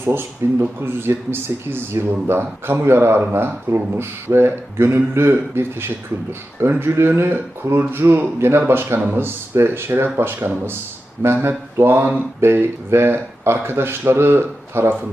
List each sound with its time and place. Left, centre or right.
0.0 s speech: right